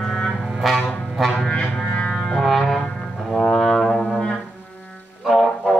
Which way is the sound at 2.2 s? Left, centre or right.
Centre.